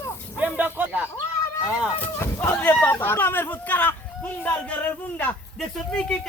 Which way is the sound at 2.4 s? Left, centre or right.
Left.